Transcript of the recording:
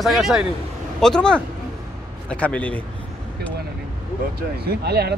Saca shiny. ¿Otro más? Es Camilini. Qué bueno, tío. Dos shiny. ¿Sí? Vale, ahora.